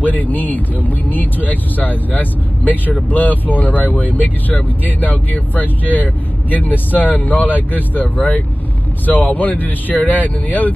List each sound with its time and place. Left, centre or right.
0.0 s speech: left